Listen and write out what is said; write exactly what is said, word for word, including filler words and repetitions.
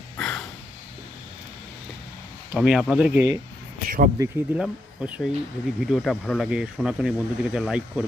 তো আমি আপনাদেরকে সব দেখিয়ে দিলাম। অবশ্যই যদি ভিডিওটা ভালো লাগে, সনাতনী বন্ধুদের কাছে লাইক করবেন।